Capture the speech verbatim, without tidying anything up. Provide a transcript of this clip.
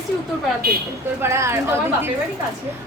উত্তরপাড়াতে। উত্তরপাড়া। আর কিন্তু আমার বাপের বাড়ি কাছে।